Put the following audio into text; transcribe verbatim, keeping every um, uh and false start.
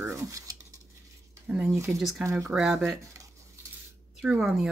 And then you can just kind of grab it through on the